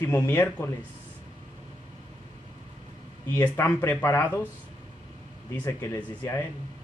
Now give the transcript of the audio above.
Miércoles. ¿Y están preparados? Dice que les decía él.